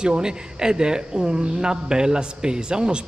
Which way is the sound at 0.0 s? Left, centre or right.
Centre.